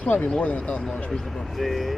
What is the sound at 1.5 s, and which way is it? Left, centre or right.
Speech, centre.